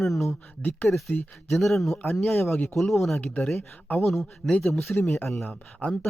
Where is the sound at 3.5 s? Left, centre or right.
Left.